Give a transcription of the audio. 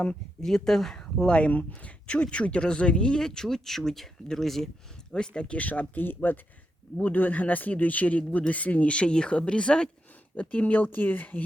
Little Lime. Чуть-чуть розовіє, чуть-чуть, друзі. Ось такі шапки. От буду на слідуючий рік буду сильніше їх обрізати. От ті мелкі.